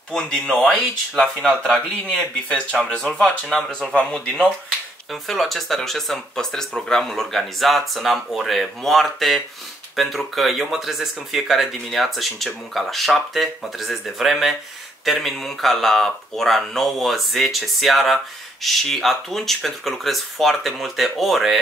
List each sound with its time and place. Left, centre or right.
0.1 s speech: centre